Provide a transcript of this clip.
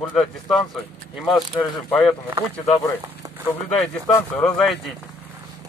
Соблюдать дистанцию и масочный режим. Поэтому будьте добры, соблюдая дистанцию, разойдитесь.